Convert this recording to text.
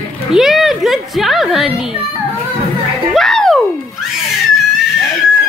Yeah, good job, honey. Woo!